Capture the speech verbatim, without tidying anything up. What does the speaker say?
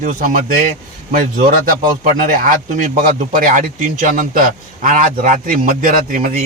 दिवसामध्ये म्हणजे जोराचा पाऊस पडणार आहे. आज तुम्ही बघा दुपारी अडीच तीनच्या नंतर आणि आज रात्री मध्यरात्री म्हणजे.